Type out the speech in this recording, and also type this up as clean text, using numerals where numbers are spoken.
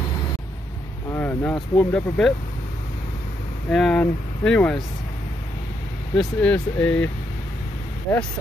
All right, now it's warmed up a bit. And anyways, this is a S.